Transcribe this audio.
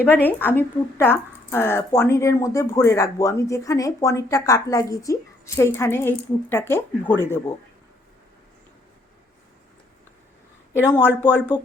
এবারে আমি পুরটা পনিরের মধ্যে ভরে রাখবো। আমি যেখানে পনিরটা কাট লাগিয়েছি সেইখানে এই পুরটাকে ভরে দেব। এরম অল্প অল্প।